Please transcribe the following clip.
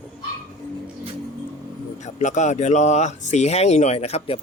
ครับแล้วก็เดี๋ยวรอสีแห้งอีกหน่อยนะครับเดี๋ยว